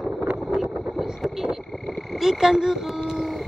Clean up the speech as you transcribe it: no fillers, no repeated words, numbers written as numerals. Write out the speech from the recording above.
Des gousses et des kangourous.